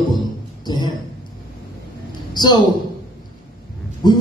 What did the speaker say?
To him. So, we